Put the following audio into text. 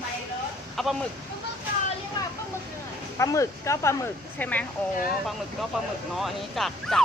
เอาปลาหมึก ปลาหมึกก็เรียกว่าปลาหมึกเลย ปลาหมึกก็ปลาหมึกใช่ไหมโอ้ปลาหมึกก็ปลาหมึกเนาะอันนี้จาก